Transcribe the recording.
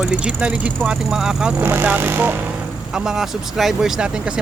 Legit na legit po ating mga account. Dumadami po ang mga subscribers natin kasi.